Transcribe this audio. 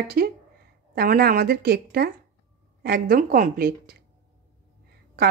তার মানে আমাদের কেকটা একদম কমপ্লিট।